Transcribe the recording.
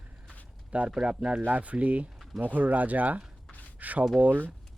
তারপরে আপনার লাভলি, মোঘল রাজা, সবল।